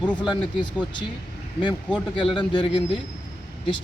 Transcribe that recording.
ప్రూఫ్లన్నీ తీసుకొచ్చి మేము కోర్టుకు వెళ్ళడం జరిగింది.